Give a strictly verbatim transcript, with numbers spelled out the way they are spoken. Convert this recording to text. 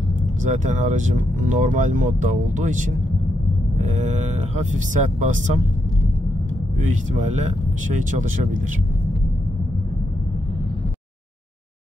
Zaten aracım normal modda olduğu için e, hafif sert bassam büyük ihtimalle şey çalışabilir.